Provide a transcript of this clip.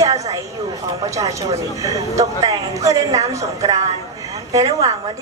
อาศัยอยู่ของประชาชน ตกแต่งเพื่อเล่นน้ำสงกรานต์ในระหว่างวัน